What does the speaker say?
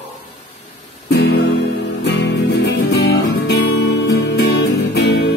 (no speech)